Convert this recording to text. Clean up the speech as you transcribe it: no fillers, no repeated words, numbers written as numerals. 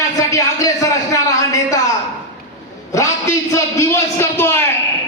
साठी अग्रेसर असणारा हा नेता रात्रीचा दिवस करतोय.